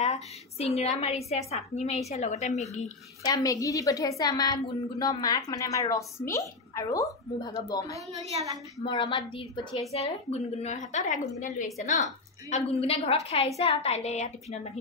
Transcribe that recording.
চিংৰা মাৰিছে, চাটনি মাৰিছে, লগতে মেগী। এয়া মেগী দি পঠিয়াইছে আমাৰ গুণগুণৰ মাক, মানে আমাৰ ৰশ্মি আৰু মোৰ ভাগৰ বৰমাই মৰমত দি পঠিয়াইছে গুণগুণৰ হাতত। এয়া গুণগুণে লৈ আহিছে ন, আৰু গুণগুণে ঘৰত খাই আহিছে আৰু তাইলৈ এয়া টিফিনত বান্ধি।